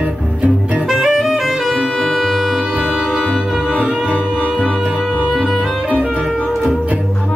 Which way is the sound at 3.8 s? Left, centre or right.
Right.